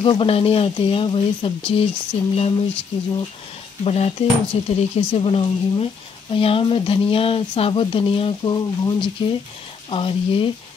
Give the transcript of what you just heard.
को बनाने आते हैं वही सब्जी शिमला मिर्च की जो बनाते हैं उसी तरीके से बनाऊंगी मैं। और यहाँ मैं धनिया, साबुत धनिया को भूंज के और ये।